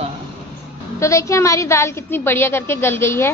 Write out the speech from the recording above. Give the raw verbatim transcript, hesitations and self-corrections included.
तो देखिए हमारी दाल कितनी बढ़िया करके गल गई है।